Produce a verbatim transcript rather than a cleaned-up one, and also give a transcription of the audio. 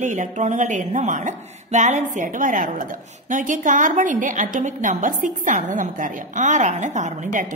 ഇലക്ട്രോണുകളുടെ എണ്ണമാണ് വാലൻസി ആയിട്ട് വരാറുള്ളത്. നോക്കിയാൽ കാർബണിന്റെ atomic number six ആണെന്ന് നമുക്കറിയാം. ആറാണ് കാർബണിന്റെ അറ്റോമിക്.